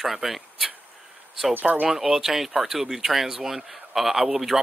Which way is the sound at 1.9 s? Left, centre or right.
Centre.